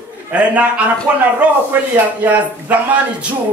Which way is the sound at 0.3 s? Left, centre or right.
Centre.